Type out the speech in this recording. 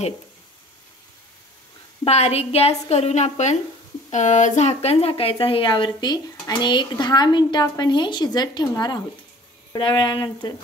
आहेत. बारीक गॅस करून आपण झाकण झाकायचं आहे यावरती आणि एक 10 मिनिटं आपण हे शिजत ठेवणार आहोत. थोड्या वेळानंतर.